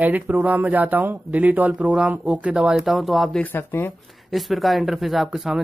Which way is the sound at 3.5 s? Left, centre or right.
Left.